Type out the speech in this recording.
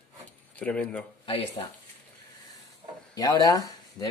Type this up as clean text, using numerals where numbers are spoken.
Tremendo. Ahí está. Y ahora.